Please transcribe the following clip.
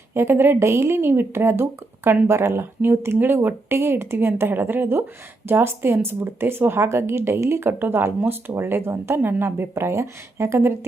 ಯಾಕಂದರೆ ಡೈಲಿ ನೀವು ಇಟ್ಟರೆ ಅದು ಕಂಡು ಬರಲ್ಲ. ನೀವು ತಿಂಗಳಿಗೆ ಒಟ್ಟಿಗೆ ಇಡ್ತೀವಿ ಅಂತ ಹೇಳಿದ್ರೆ ಅದು ಜಾಸ್ತಿ ಅನಿಸ್ಬಿಡುತ್ತೆ. ಸೊ ಹಾಗಾಗಿ ಡೈಲಿ ಕಟ್ಟೋದು ಆಲ್ಮೋಸ್ಟ್ ಒಳ್ಳೆಯದು ಅಂತ ನನ್ನ ಅಭಿಪ್ರಾಯ. ಯಾಕಂದರೆ.